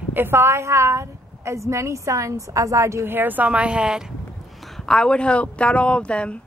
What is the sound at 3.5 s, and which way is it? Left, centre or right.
Speech, centre.